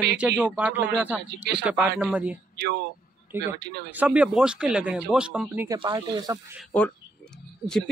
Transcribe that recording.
नीचे जो पार्ट लग रहा था उसके पार्ट नंबर ये, ठीक है। सब ये बॉश के लगे हैं, बॉश कंपनी के पार्ट है ये सब। और।